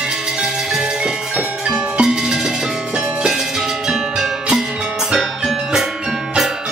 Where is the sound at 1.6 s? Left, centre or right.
Centre.